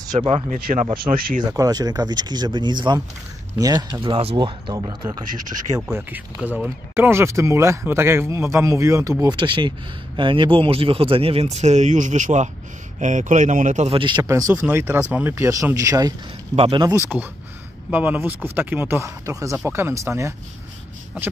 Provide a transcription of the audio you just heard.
Trzeba mieć się na baczności i zakładać rękawiczki, żeby nic wam nie wlazło. Dobra, to jakaś jeszcze szkiełko jakieś pokazałem. Krążę w tym mule, bo tak jak wam mówiłem, tu było wcześniej, nie było możliwe chodzenie, więc już wyszła kolejna moneta, 20 pensów. No i teraz mamy pierwszą dzisiaj babę na wózku. Baba na wózku w takim oto trochę zapłakanym stanie. Znaczy